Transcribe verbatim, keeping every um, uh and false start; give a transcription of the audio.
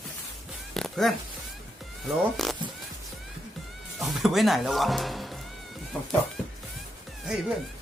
เพื่อน ฮัลโหล เอาไปไว้ไหนแล้ววะ เฮ้ยเพื่อน